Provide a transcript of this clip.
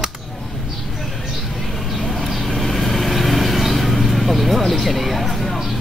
ဟုတ်ပြီနော်အဲ့လိုဖြတ်လေးရတယ်။